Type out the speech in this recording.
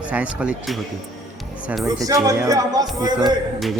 Science कॉलेजची होती. सर्वांच्या चेहऱ्यावर एक वेगळा.